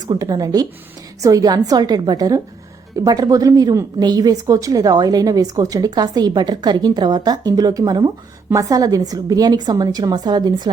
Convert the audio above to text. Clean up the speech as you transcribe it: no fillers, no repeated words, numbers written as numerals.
వేసుకుంటున్నానండి. సో ఇది unsalted butter. Butter బదులు మీరు నెయ్యి వేసుకోవచ్చు లేదా ఆయిల్ అయినా వేసుకోవచ్చు అండి. కాస్త ఈ బటర్ కరిగిన తర్వాత ఇందులోకి మనము మసాలా దినుసులు, బిర్యానీకి సంబంధించిన మసాలా దినుసులు.